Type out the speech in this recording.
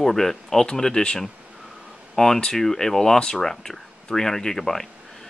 64-bit Ultimate Edition onto a Velociraptor 300 gigabyte.